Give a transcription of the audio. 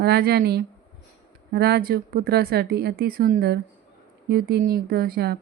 राजाने राजपुत्रासाठी अतिसुंदर युवतींयुक्त अशा.